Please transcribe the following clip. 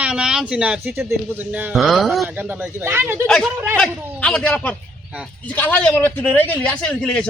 না, আনছি না, শীতের দিন বুঝুন না, গান্দা লাগে কি ভাই। এই, আমার দেয়াল কর। হ্যাঁ। এই যে কালাই আমার ব্যক্তি রয়ে গেলি আসে খেলে গেছে।